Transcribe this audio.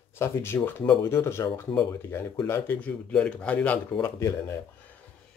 صافي تجي وقت ما بغيتي وترجع وقت ما بغيتي، يعني كل عام كيمشيو يبدلوها لك بحال الا عندك الوراق ديال هنايا.